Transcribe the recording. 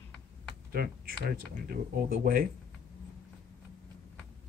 Don't try to undo it all the way.